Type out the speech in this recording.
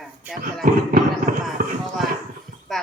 จับสลากกินแบ่งรัฐบาล เพราะว่า